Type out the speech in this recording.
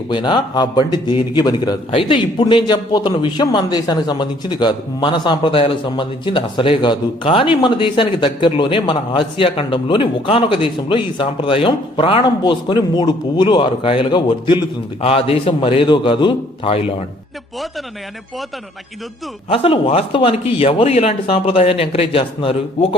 పోయినా ఆ బండి దేనికి పనికిరాదు. అయితే ఇప్పుడు నేను చెప్పబోతున్న విషయం మన దేశానికి సంబంధించింది కాదు, మన సాంప్రదాయాలకు సంబంధించింది అసలే కాదు. కానీ మన దేశానికి దగ్గరలోనే మన ఆసియా ఖండంలోని ఒకానొక దేశంలో ఈ సాంప్రదాయం ప్రాణం పోసుకొని 3 పువ్వులు 6 కాయలుగా వర్ధిల్లుతుంది. ఆ దేశం మరేదో కాదు, థాయిలాండ్. నేను పోతాను అన్నయ్య, నేను పోతాను, నాకు ఇది వద్దు. అసలు వాస్తవానికి ఎవరు ఇలాంటి సాంప్రదాయాన్ని ఎంకరేజ్ చేస్తున్నారు? ఒక